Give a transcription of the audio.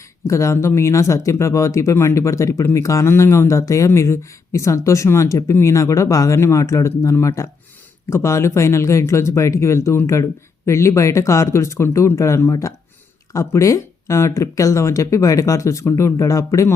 ఇంకా దాంతో మీనా సత్యం ప్రభావతిపై మండిపడతారు. ఇప్పుడు మీకు ఆనందంగా ఉంది అత్తయ్య, మీరు మీ సంతోషమా అని చెప్పి మీనా కూడా బాగానే మాట్లాడుతుంది అనమాట. ఇంకా బాలు ఫైనల్గా ఇంట్లోంచి బయటికి వెళ్తూ ఉంటాడు. వెళ్ళి బయట కారు తుడుచుకుంటూ ఉంటాడు అనమాట. అప్పుడే ట్రిప్కి వెళ్దామని చెప్పి బయట కారు తుడుచుకుంటూ ఉంటాడు. అప్పుడే.